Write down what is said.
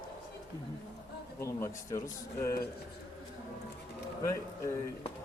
bulunmak istiyoruz. Ve